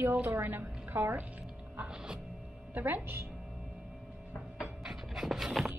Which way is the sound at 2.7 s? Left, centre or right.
Right.